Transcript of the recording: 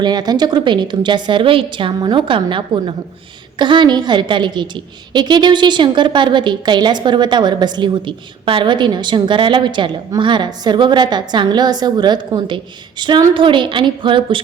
भोलेनाथांच्या कृपेने तुमच्या सर्व इच्छा मनोकामना पूर्ण हो. कहाणी हरितालिकेची. एके दिवशी शंकर पार्वती कैलास पर्वतावर बसली होती. पार्वतीनं शंकराला विचारलं, महाराज, सर्व व्रतात चांगलं असं व्रत कोणते? श्रम थोडे आणि फळ पुष्कळ.